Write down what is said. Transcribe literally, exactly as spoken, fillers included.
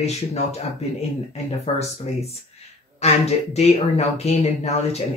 They should not have been in in the first place. And they are now gaining knowledge and